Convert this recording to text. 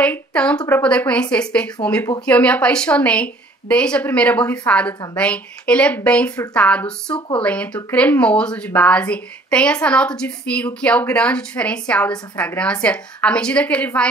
Tanto para poder conhecer esse perfume, porque eu me apaixonei desde a primeira borrifada também. Ele é bem frutado, suculento, cremoso de base. Tem essa nota de figo que é o grande diferencial dessa fragrância. À medida que ele vai